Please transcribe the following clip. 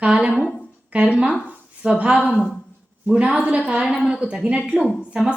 కాలము, కర్మ, స్వభావము, గుణాదుల కారణమునకు తగినట్లు.